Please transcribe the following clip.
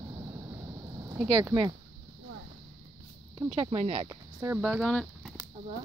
Hey, Gare, come here. What? Come check my neck. Is there a bug on it? A bug?